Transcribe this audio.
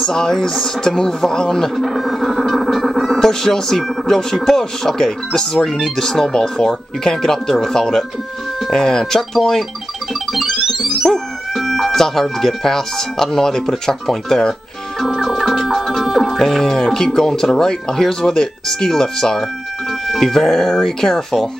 Size to move on. Push, Yoshi, Yoshi, push! Okay, this is where you need the snowball for. You can't get up there without it. And checkpoint! Woo! It's not hard to get past. I don't know why they put a checkpoint there. And keep going to the right. Now here's where the ski lifts are. Be very careful.